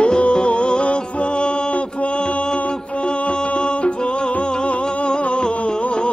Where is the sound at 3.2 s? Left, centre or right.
Left.